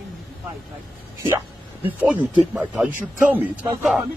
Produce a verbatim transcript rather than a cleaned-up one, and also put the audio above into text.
Here, before you take my car, you should tell me it's my car.